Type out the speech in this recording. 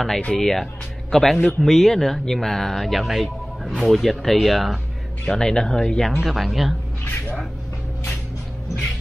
Này thì có bán nước mía nữa, nhưng mà dạo này mùa dịch thì chỗ này nó hơi vắng các bạn nhé.